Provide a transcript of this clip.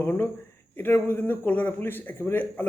হলো, এটার উপর কিন্তু কলকাতা পুলিশ একেবারে আলো।